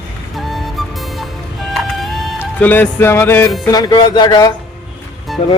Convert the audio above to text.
চলে এসছে আমাদের স্নান করার জায়গা। চলো।